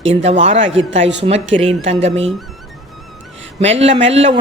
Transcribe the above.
இந்த வாராகித்தாய் சுமக்கிறேன் தங்கமே. மெல்ல மெல்ல.